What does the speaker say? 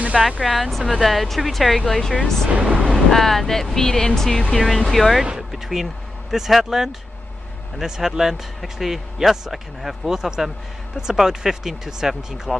In the background, some of the tributary glaciers that feed into Petermann Fjord. Between this headland and this headland, actually, yes, I can have both of them. That's about 15 to 17 kilometers.